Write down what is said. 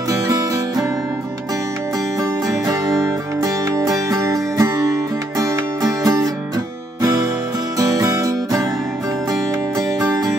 (no speech)